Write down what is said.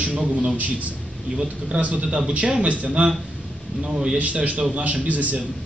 Очень многому научиться. И вот как раз вот эта обучаемость, она, ну, я считаю, что в нашем бизнесе.